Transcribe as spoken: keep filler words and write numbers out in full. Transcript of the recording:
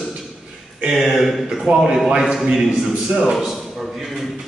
And the quality of life meetings themselves are viewed.